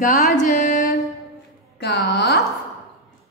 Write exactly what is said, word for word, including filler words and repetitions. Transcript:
गाजर, काफ।